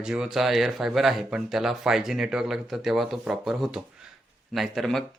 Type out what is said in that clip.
जिओचा air fibre आहे, पण त्याला 5G network लागतं तेव्हा तो प्रॉपर होतो, नाहीतर मग.